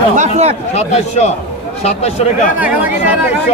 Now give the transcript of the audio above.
2700, 2700 টাকা, 2700।